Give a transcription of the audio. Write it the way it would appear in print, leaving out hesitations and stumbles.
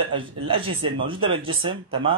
الأجهزة الموجودة بالجسم، تمام.